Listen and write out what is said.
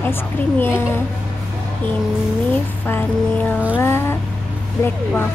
Es krimnya. Ini vanilla black.